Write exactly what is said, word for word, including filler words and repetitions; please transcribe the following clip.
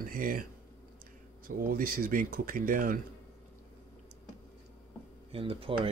Here, so all this has been cooking down in the porridge.